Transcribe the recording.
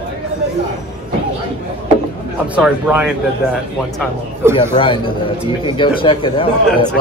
I'm sorry, Brian did that one time. Yeah, Brian did that. You can go check it out.